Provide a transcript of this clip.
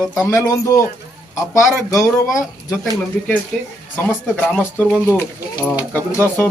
ತಮ್ಮೇಲೆ ಒಂದು ಅಪಾರ ಗೌರವ ಜೊತೆಗೆ ನಂಬಿಕೆ ಇಟ್ಟು ಸಮಸ್ತ ಗ್ರಾಮಸ್ಥರು ಒಂದು ಕಬೀರ್ದಾಸ್ ಅವರು.